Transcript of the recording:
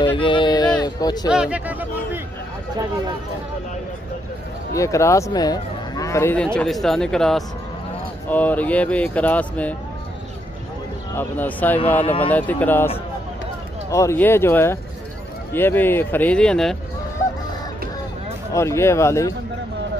ये कुछ ये क्रॉस में है, फरीदियन चोलिस्तानी क्रॉस, और ये भी क्रॉस में अपना साहिवाल वलैती क्रॉस, और ये जो है ये भी फरीदियन है, और ये वाली।